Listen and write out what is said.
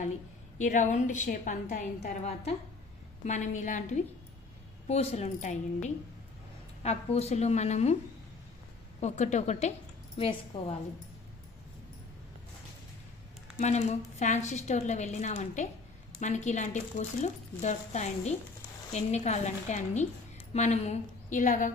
ఈ round shape అంతా అయిన తర్వాత మనం ఇలాంటివి పూసలు ఉంటాయండి. ఆ పూసలు మనము ఒకటొకటే వేసుకోవాలి. మనము ఫ్యాన్సీ స్టోర్లో వెళ్ళినామంటే మనకి ఇలాంటి పూసలు దొరుకుతాయండి. ఎన్ని కావాలంటే అన్నీ. మనము ఇలాగ.